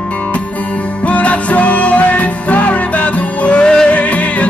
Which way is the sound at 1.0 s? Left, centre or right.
Left.